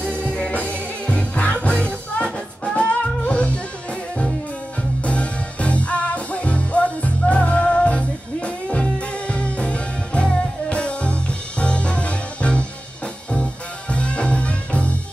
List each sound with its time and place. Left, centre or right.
0.2 s music: left